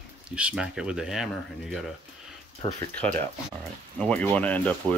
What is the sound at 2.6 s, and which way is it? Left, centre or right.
Speech, left.